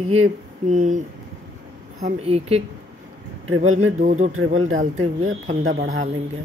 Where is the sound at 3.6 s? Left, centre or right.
Right.